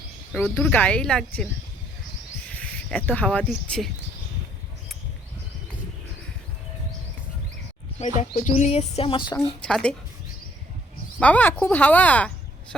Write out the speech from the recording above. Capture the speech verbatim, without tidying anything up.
রোদ্দুর গায়েই লাগছে না, এত হাওয়া দিচ্ছে। ওই দেখো জুলি এসছে আমার সঙ্গে ছাদে। বাবা খুব হাওয়া।